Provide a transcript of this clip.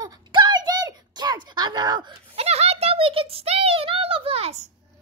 Garden, carrots, and a hut that we can stay in, all of us.